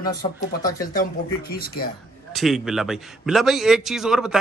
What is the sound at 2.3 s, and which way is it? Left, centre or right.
A man's voice, centre.